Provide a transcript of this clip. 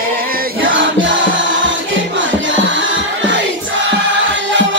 የአምላኬን ማዳን አይቻለሁ።